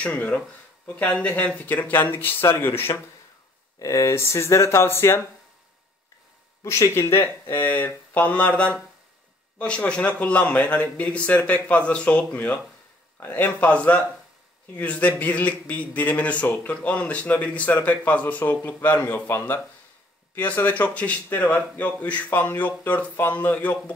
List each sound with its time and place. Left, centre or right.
0.0 s a man's voice: centre
3.8 s speech: left
4.1 s speech: left
6.6 s speech: left
7.4 s a man's voice: left